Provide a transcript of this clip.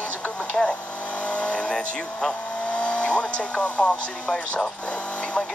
He's a good mechanic. And that's you, huh? You want to take on Palm City by yourself? Hey, be my guest.